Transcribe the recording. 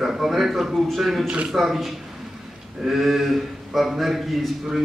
Pan rektor był uprzejmy przedstawić partnerki, z którymi